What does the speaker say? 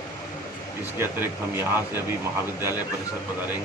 इसके अतिरिक्त हम यहाँ से अभी महाविद्यालय परिसर पधारेंगे।